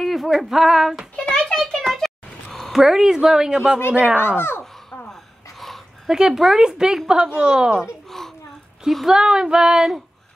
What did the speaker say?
Before it pops. Can I try? Can I try? Brody's blowing a bubble now. Look at Brody's big bubble. Keep blowing, bud.